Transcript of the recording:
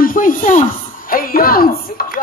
Princess Rhodes.